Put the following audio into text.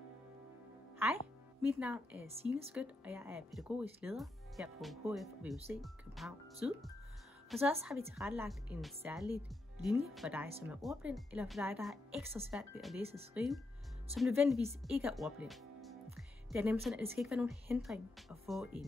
Hej, mit navn er Signe Skødt, og jeg er pædagogisk leder her på HF og VUC København Syd. Hos os har vi tilrettelagt en særlig linje for dig, som er ordblind, eller for dig, der har ekstra svært ved at læse og skrive, som nødvendigvis ikke er ordblind. Det er nemlig sådan, at det skal ikke være nogen hindring at få en